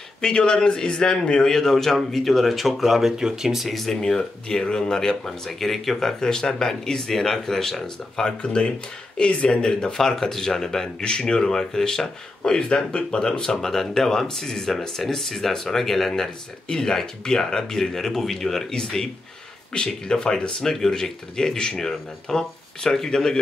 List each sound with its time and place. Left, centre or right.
0.2 s speech: left
1.5 s speech: centre
3.6 s speech: centre
4.0 s speech: centre
5.5 s speech: centre; by 9.9 s left
9.9 s speech: centre
11.0 s speech: left
12.6 s speech: left
13.6 s speech: centre
19.7 s speech: left